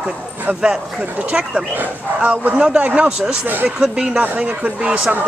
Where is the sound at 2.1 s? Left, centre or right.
Right.